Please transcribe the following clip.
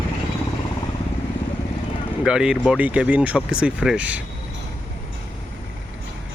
গাড়ির body, cabin সব কিছুই ফ্রেশ।